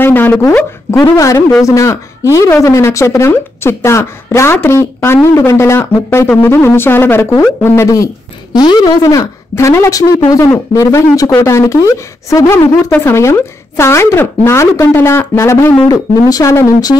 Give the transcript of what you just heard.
24 గురువారం రోజున. ఈ రోజున నక్షత్రం చిత్త రాత్రి 12:39 వరకు ఉన్నది. ఈ రోజున ధనలక్ష్మి పూజను నిర్వహించుకోవటానికి శుభముహూర్త సమయం సాయంత్రం 4:43 నుంచి.